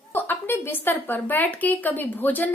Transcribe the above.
तो अपने बिस्तर पर बैठ के कभी भोजन।